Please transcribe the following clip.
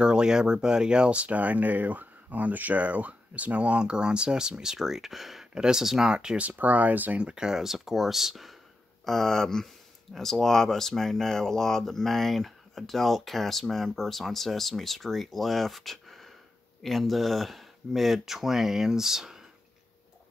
Literally everybody else that I knew on the show is no longer on Sesame Street. Now, this is not too surprising because, of course, as a lot of us may know, a lot of the main adult cast members on Sesame Street left in the mid-tweens.